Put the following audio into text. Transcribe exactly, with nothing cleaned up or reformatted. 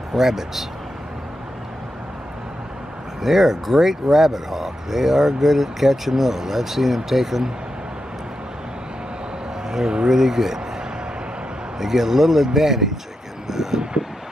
Rabbits. They are a great rabbit hawk. They are good at catching those. I've seen them take them. They're really good. They get a little advantage. They can uh,